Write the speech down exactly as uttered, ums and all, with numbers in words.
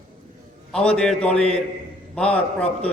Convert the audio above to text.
আমাদের দলের ভারপ্রাপ্ত।